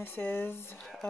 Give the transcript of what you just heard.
This is